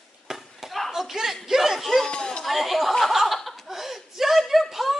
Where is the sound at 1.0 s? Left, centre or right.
Centre.